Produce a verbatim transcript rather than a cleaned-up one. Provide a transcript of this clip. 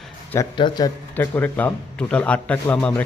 চারটা চারটা করে ক্লাম্প, টোটাল আটটা ক্লাম্প আমরা।